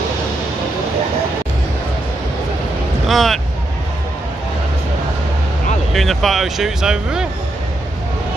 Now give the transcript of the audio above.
Alright. Doing the photo shoots over here.